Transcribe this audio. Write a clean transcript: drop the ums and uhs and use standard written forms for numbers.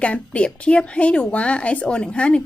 การเปรียบเทียบให้ดูว่า ISO